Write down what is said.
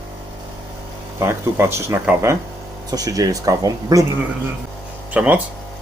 Tak, tu patrzysz na kawę. Co się dzieje z kawą? Przemoc?